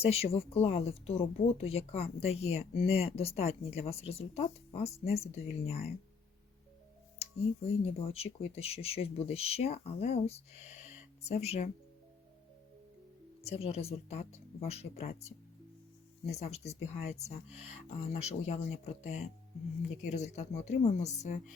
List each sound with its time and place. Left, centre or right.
0.0 s speech: centre
7.9 s speech: centre
13.4 s speech: centre